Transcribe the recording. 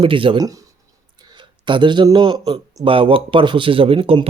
যাবেন তাদের জন্য বা ওয়ার্ক পারপোসে যাবেন।